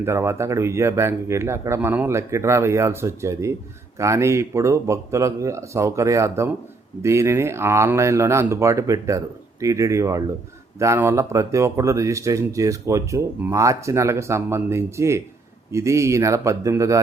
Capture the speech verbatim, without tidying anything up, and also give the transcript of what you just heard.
తర్వాత అక్కడ విజయ బ్యాంక్కి వెళ్ళి అక్కడ మనం లక్కీ డ్రా వేయాల్సి వచ్చేది. కానీ ఇప్పుడు భక్తులకు సౌకర్యార్థం దీనిని ఆన్లైన్లోనే అందుబాటు పెట్టారు టీటీడీ వాళ్ళు. దానివల్ల ప్రతి ఒక్కళ్ళు రిజిస్ట్రేషన్ చేసుకోవచ్చు. మార్చి నెలకు సంబంధించి ఇది ఈ నెల పద్దెనిమిదో.